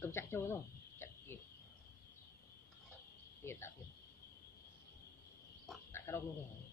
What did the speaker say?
កុំចាក់ចូលនោះចាក់ទៀតទៀតដាក់ទៀតដាក់ក្តុកនោះទៅ។